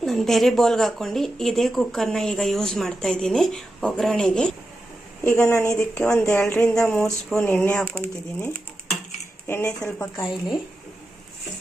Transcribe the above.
ನಾನು ಬೇರೆ ಬೌಲ್ಗೆ ಹಾಕ್ಕೊಂಡು ಇದೇ ಕುಕ್ಕರ್ನ ಈಗ ಯೂಸ್ ಮಾಡ್ತಾಯಿದ್ದೀನಿ ಒಗ್ಗರಣೆಗೆ. ಈಗ ನಾನು ಇದಕ್ಕೆ ಒಂದು 2ರಿಂದ 3 ಸ್ಪೂನ್ ಎಣ್ಣೆ ಹಾಕ್ಕೊತಿದ್ದೀನಿ. ಎಣ್ಣೆ ಸ್ವಲ್ಪ ಕಾಯಲಿ.